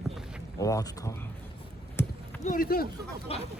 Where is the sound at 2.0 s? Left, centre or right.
Centre.